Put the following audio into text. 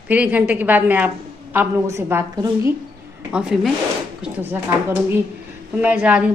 फिर 1 घंटे के बाद मैं आप लोगों से बात करूँगी और फिर मैं कुछ दूसरा काम करूँगी। तो मैं जा रही हूँ।